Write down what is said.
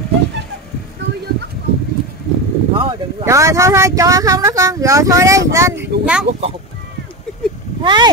Rồi thôi thôi cho không đó con. Rồi thôi đi lên nóng. Hey.